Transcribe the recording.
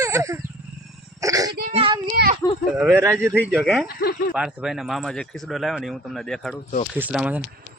ધીમે આમ. હવે રાજી થઈ ગયો કે? પાર્થભાઈના મામા જે ખીસડો લાવ્યો ને એ હું તમને દેખાડું. તો ખીસડામાં છે ને.